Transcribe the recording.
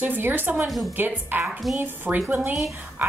So if you're someone who gets acne frequently, I